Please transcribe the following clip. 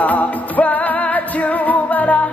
Baju.